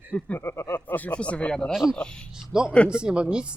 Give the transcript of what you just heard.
Wszyscy wyjadą, tak? No, nic nie ma, nic.